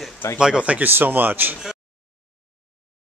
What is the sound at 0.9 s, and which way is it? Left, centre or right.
Speech, right.